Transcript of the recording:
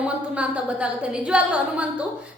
ಹನುಮಂತನ ಅಂತ ಗೊತ್ತಾಗುತ್ತೆ. ನಿಜವಾಗ್ಲೂ ಹನುಮಂತು.